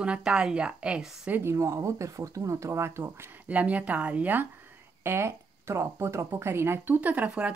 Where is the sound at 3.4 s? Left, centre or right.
Centre.